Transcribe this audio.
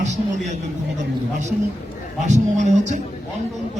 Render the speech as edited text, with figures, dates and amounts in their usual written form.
ভারসাম্য নিয়ে আসবেন ক্ষমতার মধ্যে। ভারসাম্য মানে হচ্ছে বন্টন।